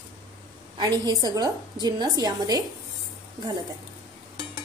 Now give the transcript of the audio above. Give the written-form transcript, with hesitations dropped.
आणि हे सगळं जिन्नस यामध्ये घालत आहे.